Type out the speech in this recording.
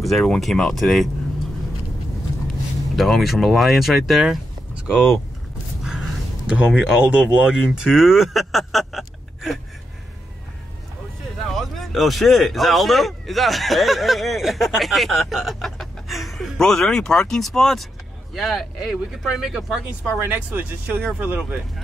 Because everyone came out today. The homies from Alliance right there. Let's go. The homie Aldo vlogging too. Oh shit, is that Osman? Oh shit, is that Aldo? Shit. Is that Hey, hey, hey. Bro, is there any parking spots? Yeah, hey, we could probably make a parking spot right next to it. Just chill here for a little bit.